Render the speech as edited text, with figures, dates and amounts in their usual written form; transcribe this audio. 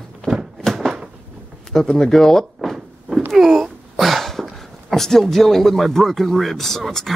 Open the girl up. I'm still dealing with my broken ribs, so it's